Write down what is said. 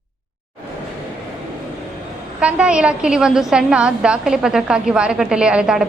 ಕಂದಾಯ ಇಲಾಖೆಯಲ್ಲಿ ಒಂದು ಸಣ್ಣ ದಾಖಲೆ ಪತ್ರಕ್ಕಾಗಿ ವಾರಗಟ್ಟಲೆ ಅಲೆದಾಡ.